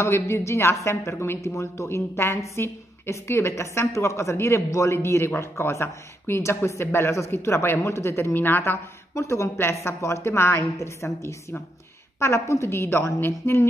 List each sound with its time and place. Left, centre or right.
0.0 s a woman's voice: left
9.1 s a woman's voice: left